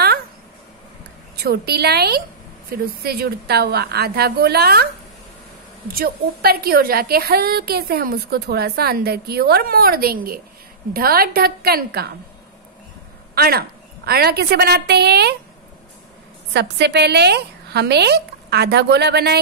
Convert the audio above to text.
छोटी लाइन, फिर उससे जुड़ता हुआ आधा गोला, जो ऊपर की ओर जाके हल्के से हम उसको थोड़ा सा अंदर की ओर मोड़ देंगे। ढ ढक्कन का। अण, अण कैसे बनाते हैं? सबसे पहले हम एक आधा गोला बनाएंगे।